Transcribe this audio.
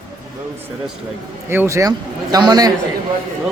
બહુ સરસ લાગ્યું. એવું છે એમ? તમને?